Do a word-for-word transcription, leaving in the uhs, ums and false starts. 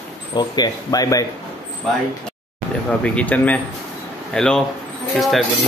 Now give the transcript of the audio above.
Okay, bye bye. Bye. देखो अभी kitchen में। Hello sister, good.